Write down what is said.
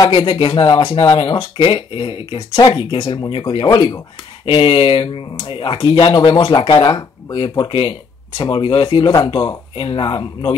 Paquete, que es nada más y nada menos que es Chucky, que es el muñeco diabólico. Aquí ya no vemos la cara, porque se me olvidó decirlo, tanto en la novia.